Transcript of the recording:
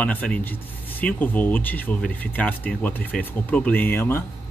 Nessa linha de 5 volts, vou verificar se tem alguma transferência com problema.